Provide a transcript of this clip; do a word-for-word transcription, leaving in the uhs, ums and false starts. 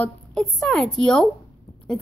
It's science, yo. It's